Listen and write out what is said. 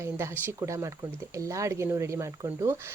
ಹಸಿ ಕೂಡ ಮಾಡ್ಕೊಂಡಿದ್ದೆ. ಎಲ್ಲ ಅಡುಗೆನೂ ರೆಡಿ ಮಾಡಿಕೊಂಡು.